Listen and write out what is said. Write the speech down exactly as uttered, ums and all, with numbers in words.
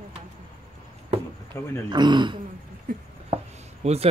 Está buena línea. Un